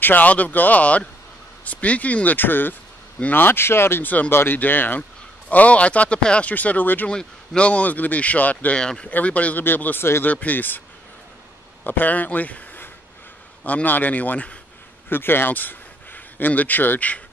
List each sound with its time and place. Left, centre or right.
0.0 s speech: left
4.0 s speech: left
4.3 s speech: left
7.1 s speech: centre
8.7 s speech: centre; by 10.8 s left
11.8 s speech: left
15.0 s speech: left